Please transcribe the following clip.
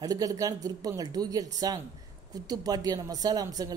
அடுக்கடுக்கான திருப்பங்கள், duet song, குத்துப்பாட்டு என மசாலா அம்சங்கள்.